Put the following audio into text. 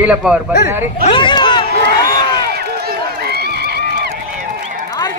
Keezhapavur 16.